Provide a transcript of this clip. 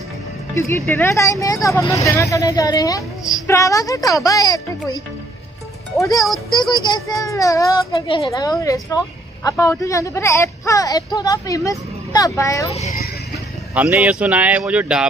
क्योंकि dinner time है, तो अब हम लोग डिनर करने जा रहे हैं। भरावा का ढाबा है इत्थे कोई, ओदे उत्ते कोई कैसल करके हैगा रेस्टोरेंट, आपा उत्थे जांदे पर इत्थों दा फेमस ढाबा है वो। हमने ये सुना है वो जो ढाबा।